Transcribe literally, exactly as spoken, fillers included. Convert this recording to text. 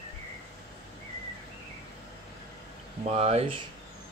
Mais.